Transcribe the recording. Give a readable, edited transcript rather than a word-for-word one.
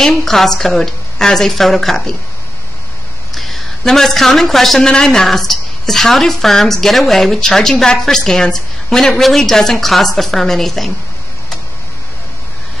Cost code as a photocopy. The most common question that I'm asked is, how do firms get away with charging back for scans when it really doesn't cost the firm anything?